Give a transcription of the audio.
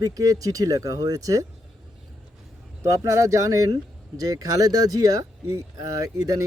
কে চিঠি লেখা হয়েছে। তো আপনারা জানেন যে খালেদা জিয়া ইদানিং।